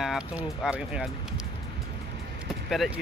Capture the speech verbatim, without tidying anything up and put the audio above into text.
Tunggu ar ngani. Peret.